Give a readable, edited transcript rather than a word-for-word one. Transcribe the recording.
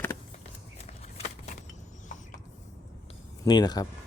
นี่นะครับ